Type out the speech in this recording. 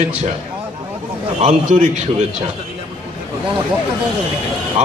শুভেচ্ছা, আন্তরিক শুভেচ্ছা।